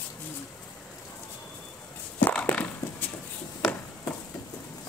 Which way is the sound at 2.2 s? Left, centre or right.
Left.